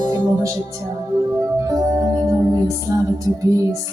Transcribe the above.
Мого життя. Алілуя, слава тобі.